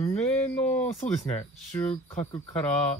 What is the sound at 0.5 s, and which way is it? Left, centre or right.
Speech, centre.